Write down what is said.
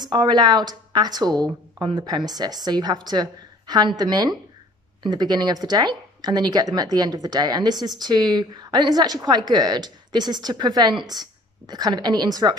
Are allowed at all on the premises. So you have to hand them in the beginning of the day, and then you get them at the end of the day. And this is to, I think this is actually quite good. This is to prevent kind of any interruption.